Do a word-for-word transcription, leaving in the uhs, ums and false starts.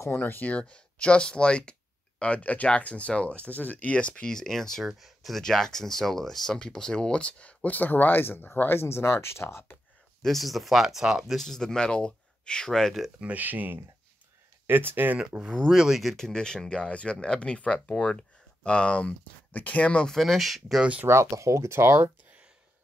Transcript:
corner here, just like a, a Jackson Soloist. This is E S P's answer to the Jackson Soloist. Some people say, well, what's, what's the Horizon? The Horizon's an arch top. This is the flat top. This is the metal shred machine. It's in really good condition, guys. You got an ebony fretboard. Um, the camo finish goes throughout the whole guitar.